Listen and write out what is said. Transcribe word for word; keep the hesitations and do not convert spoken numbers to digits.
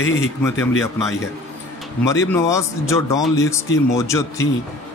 यही हिकमत अमली अपनाई है। मरियम नवाज़ जो डॉन लीक्स की मौजूद थीं।